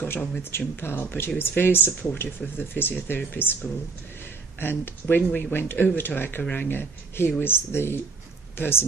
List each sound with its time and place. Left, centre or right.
0.4 s speech: left